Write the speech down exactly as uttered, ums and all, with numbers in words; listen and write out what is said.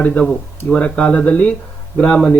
ಮಾಡಿದವು. ಇವರ ಕಾಲದಲ್ಲಿ ಗ್ರಾಮ.